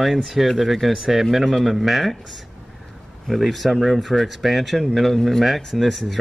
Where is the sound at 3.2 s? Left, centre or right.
Centre.